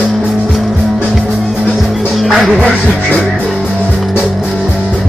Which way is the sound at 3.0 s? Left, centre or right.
Left.